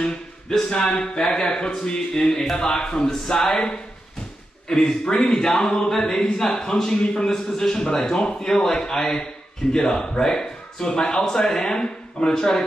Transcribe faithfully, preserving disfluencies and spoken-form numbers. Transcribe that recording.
This time, bad guy puts me in a headlock from the side, and he's bringing me down a little bit. Maybe he's not punching me from this position, but I don't feel like I can get up, right? So with my outside hand, I'm gonna try to